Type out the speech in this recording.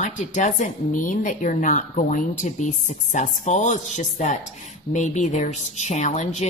It doesn't mean that you're not going to be successful. It's just that maybe there's challenges.